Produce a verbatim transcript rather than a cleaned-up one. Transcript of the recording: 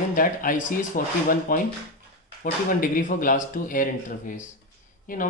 That I C is forty-one point forty-one degree for glass to air interface. You know.